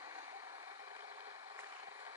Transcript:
(no speech)